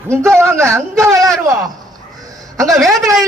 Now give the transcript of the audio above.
இங்க வாங்க, அங்க விளையாடுவோம். அங்க வேதனை.